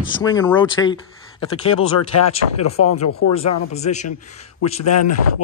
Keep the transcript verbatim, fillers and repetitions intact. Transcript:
Swing and rotate. If the cables are attached, it'll fall into a horizontal position, which then will